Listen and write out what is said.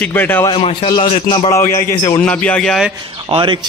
चिक बैठा हुआ है माशाल्लाह से, इतना बड़ा हो गया है कि इसे उड़ना भी आ गया है। और एक।